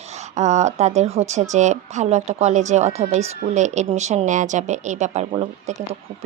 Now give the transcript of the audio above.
তাদের হচ্ছে যে ভালো একটা কলেজে অথবা স্কুলে এডমিশন নেওয়া যাবে। এই ব্যাপারগুলোতে কিন্তু খুব।